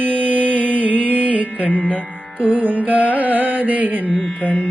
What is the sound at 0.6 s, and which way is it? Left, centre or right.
Music, right.